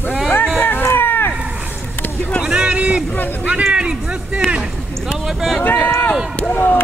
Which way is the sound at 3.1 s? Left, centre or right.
Left.